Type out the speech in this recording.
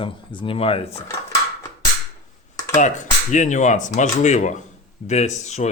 Знімається. Так, є нюанс, можливо, десь щось.